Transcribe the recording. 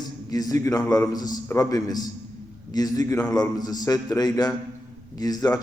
Gizli günahlarımızı Rabbimiz gizli günahlarımızı setreyle, gizli.